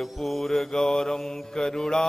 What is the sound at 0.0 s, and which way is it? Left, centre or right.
Mantra, centre.